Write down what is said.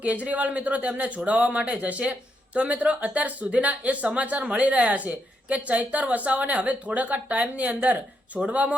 કેજરીવાલ મિત્રો તેમને છોડાવવા માટે જશે? તો મિત્રો, અત્યાર સુધીના એ સમાચાર મળી રહ્યા છે કે ચૈતર વસાવાને હવે થોડાક ટાઈમની અંદર છોડવામાં.